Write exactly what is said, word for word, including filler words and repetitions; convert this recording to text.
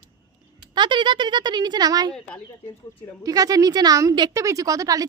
তাড়াতাড়ি তাড়াতাড়ি তাড়াতাড়ি নিচে নামাই। টালিটা চেঞ্জ করছিলাম। ঠিক আছে, নিচে নাম, আমি দেখতে পেয়েছি কত টালি।